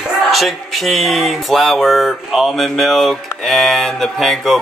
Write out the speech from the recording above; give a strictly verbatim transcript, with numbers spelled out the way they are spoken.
Chickpea flour, almond milk, and the panko.